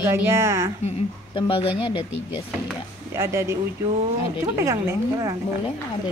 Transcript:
Tembaganya. Tembaganya ada 3 sih ya. Ada di ujung. Coba Ada di pegang deh, ujung. Pegang deh. Boleh, ada.